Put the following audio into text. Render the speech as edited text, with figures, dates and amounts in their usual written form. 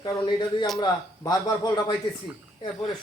কারণ এটা যদি আমরা বারবার ফলটা পাইতেছি, এরপরে।